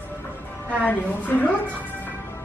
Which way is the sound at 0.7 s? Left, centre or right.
Left.